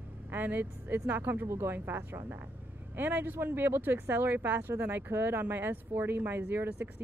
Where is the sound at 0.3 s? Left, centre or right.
Right.